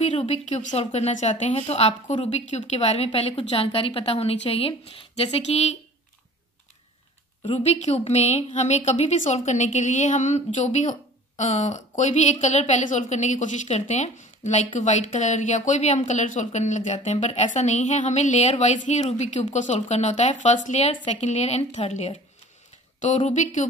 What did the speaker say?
भी Rubik cube solve करना चाहते हैं तो आपको रूबिक क्यूब के बारे में पहले कुछ जानकारी पता होनी चाहिए। जैसे कि रूबिक क्यूब में हमें कभी भी सॉल्व करने के लिए हम जो भी कोई भी एक कलर पहले सॉल्व करने की कोशिश करते हैं, like white colour या कोई भी हम कलर सॉल्व करने लग जाते हैं, पर ऐसा नहीं है। हमें लेयर वाइज ही रूबिक क्यूब को सॉल्व करना होता है, first layer, second layer and third layer. तो रूबिक क्यूब।